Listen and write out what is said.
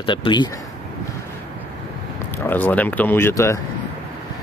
Teplý. Ale vzhledem k tomu, že to je